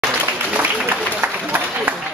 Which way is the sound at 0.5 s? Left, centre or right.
Right.